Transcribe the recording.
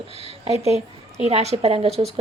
అయితే ఈ రాశి పరంగా చూసుకున్న.